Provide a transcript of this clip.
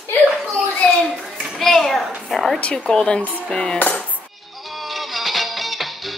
Two golden spoons. There are two golden spoons.